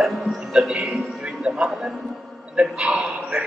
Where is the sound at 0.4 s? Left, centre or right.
Centre.